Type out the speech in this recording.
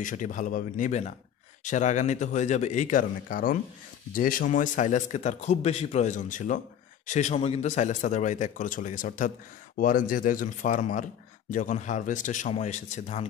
বিষয়টি ভালোভাবে নেবে না। সে রাগান্বিত হয়ে যাবে এই কারণে, কারণ যে সময় সাইলাসকে তার খুব বেশি প্রয়োজন ছিল সেই সময় কিন্তু সাইলাস তাদের বাড়ি ত্যাগ করে চলে গেছে। অর্থাৎ ওয়ারেন যেহেতু একজন ফার্মার, যখন হারভেস্টের সময় এসেছে, ধান।